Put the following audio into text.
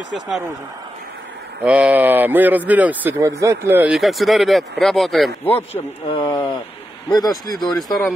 Все снаружи. Мы разберемся с этим обязательно. И, как всегда, ребят, работаем. В общем, мы дошли до ресторана.